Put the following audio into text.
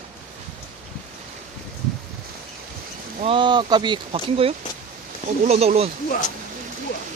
와, 까비 바뀐 거예요? 어, 올라온다, 올라온다. 우와.